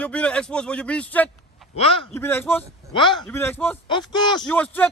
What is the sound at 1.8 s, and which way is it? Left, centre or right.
Speech, left.